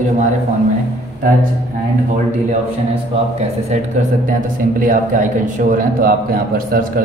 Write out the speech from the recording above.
जो हमारे फ़ोन में touch and hold delay option है, इसको आप कैसे सेट कर सकते हैं। तो सिंपली आपके आइकन शो हो रहे हैं, तो आपको यहाँ पर सर्च कर।